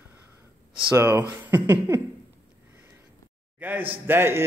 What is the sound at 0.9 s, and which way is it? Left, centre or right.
Speech, right.